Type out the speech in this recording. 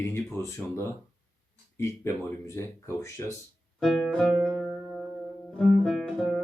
Birinci pozisyonda ilk bemolümüze kavuşacağız.